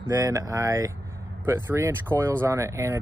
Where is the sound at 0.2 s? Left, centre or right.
Right.